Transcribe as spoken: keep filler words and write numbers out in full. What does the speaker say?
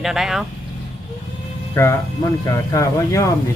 แนวใดเอา ก็มันก็ถ้าว่ายอมนี่.